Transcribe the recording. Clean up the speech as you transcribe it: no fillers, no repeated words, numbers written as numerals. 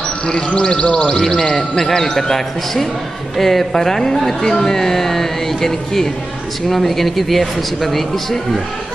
Τουρισμού εδώ είναι μεγάλη κατάκτηση. Παράλληλα με την Γενική Διεύθυνση Διοίκηση. Ναι.